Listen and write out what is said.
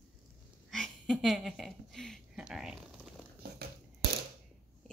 All right.